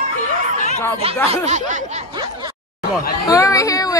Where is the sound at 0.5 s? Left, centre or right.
Centre.